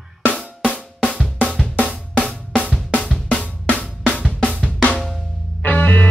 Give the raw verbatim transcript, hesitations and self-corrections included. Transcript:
(no speech)